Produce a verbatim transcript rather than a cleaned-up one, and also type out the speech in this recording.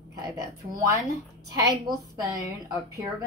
Okay, that's one tablespoon of pure